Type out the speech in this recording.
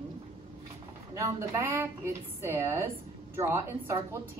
And on the back it says, draw and circle